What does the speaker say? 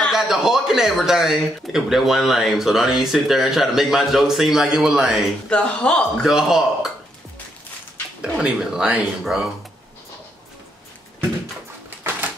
I got the Hulk and everything. Yeah, but that one lame, so don't even sit there and try to make my joke seem like it was lame. The Hulk. The Hulk. That wasn't even lame, bro.